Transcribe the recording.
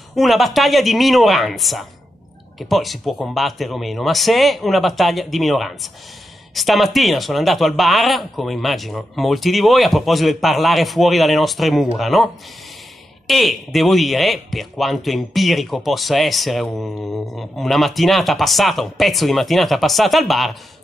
Una battaglia di minoranza, che poi si può combattere o meno, ma se è una battaglia di minoranza. Stamattina sono andato al bar, come immagino molti di voi, a proposito del parlare fuori dalle nostre mura, no? E devo dire, per quanto empirico possa essere una mattinata passata, un pezzo di mattinata passata al bar,